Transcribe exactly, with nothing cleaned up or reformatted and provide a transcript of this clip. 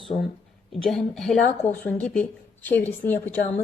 Olsun, helak olsun gibi çevirisini yapacağımız.